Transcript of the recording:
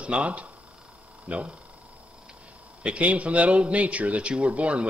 Not? No. It came from that old nature that you were born with.